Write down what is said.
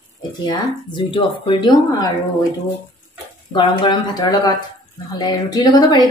এতিয়া জুইটো অফ কৰি দিওঁ আৰু এইটো গৰম গৰম ভাতৰ লগত, নহ'লে ৰুটিৰ লগতো পাৰি।